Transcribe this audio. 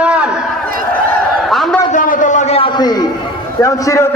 আমরা জামাতের লগে আছি। যেমন চির।